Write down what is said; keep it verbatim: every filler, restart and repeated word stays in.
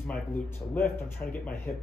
My glute to lift. I'm trying to get my hip